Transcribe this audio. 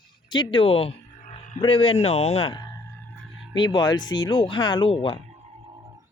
คิดดู บริเวณหนองอ่ะ มีบ่อสี่ลูกห้าลูกอ่ะ